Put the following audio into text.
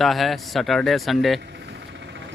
है, Saturday Sunday.